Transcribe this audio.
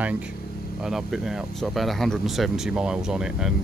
Tank, and I've been out so about 170 miles on it, and